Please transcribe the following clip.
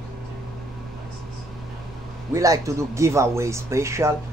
We like to do giveaway special.